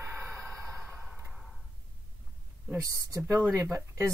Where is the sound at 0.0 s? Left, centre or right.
Right.